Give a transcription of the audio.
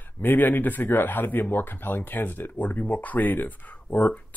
Maybe I need to figure out how to be a more compelling candidate, or to be more creative, or